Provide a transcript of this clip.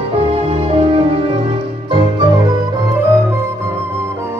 (no speech)